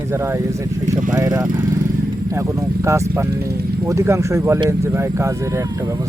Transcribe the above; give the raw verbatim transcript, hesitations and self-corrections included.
যারা এসেছেন সেই সব ভাইয়েরা এখনও কাজ পাননি। অধিকাংশই বলেন যে ভাই, কাজের একটা ব্যবস্থা।